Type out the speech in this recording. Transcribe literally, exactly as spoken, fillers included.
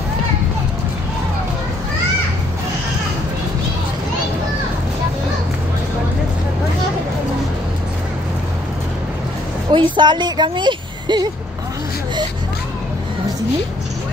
Uy, sali kami.